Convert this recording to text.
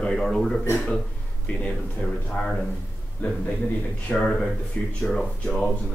About our older people being able to retire and live in dignity, to care about the future of jobs and